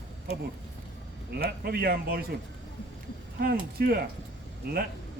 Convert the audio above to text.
พระบุตร และพระวิญญาณบริสุทธิ์ ท่านเชื่อและ